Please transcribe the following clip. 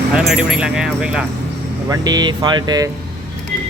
அதே மாதிரி ரெடி பண்ணிக்கலாங்க. ஓகேங்களா? ஒரு வண்டி ஃபால்ட்டு.